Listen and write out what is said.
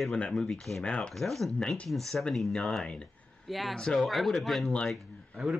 When that movie came out, because that was in 1979. Yeah. So I would have been like, I would have.